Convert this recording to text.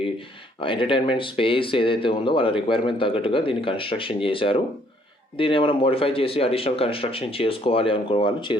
Entertainment space ఏదైతే ఉందో వాళ్ళ రిక్వైర్మెంట్ తగ్గట్టుగా దీన్ని కన్స్ట్రక్షన్ చేశారు. దీన్ని ఏమైనా మోడిఫై చేసి అడిషనల్ కన్స్ట్రక్షన్ చేసుకోవాలి అనుకున్న వాళ్ళు.